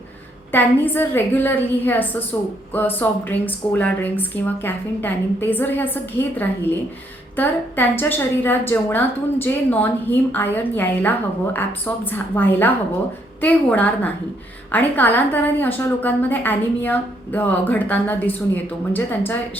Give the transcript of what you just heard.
त्यांनी जर रेग्युलरली हे असं soft drinks, Cola drinks किंवा कॅफिन, टॅनिन ते जर हे असं घेत राहिले तर त्यांच्या शरीरात जेवणातून जे non heme iron यायला हवं, ॲब्सॉर्ब व्हायला हवं, ते होणार नाही आणि कालांतराने अशा लोकांमध्ये ॲनिमिया घडताना दिसून येतो. म्हणजे त्यांच्या